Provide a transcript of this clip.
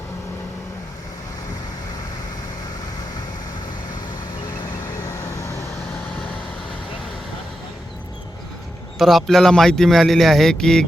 तर आपल्याला माहिती मिळालेली आहे की.